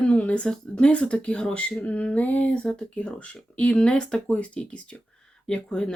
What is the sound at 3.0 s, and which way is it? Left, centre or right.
Speech, left.